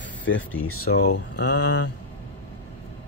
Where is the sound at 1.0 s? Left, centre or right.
Left.